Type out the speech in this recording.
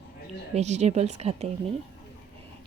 Vegetables खाते मी.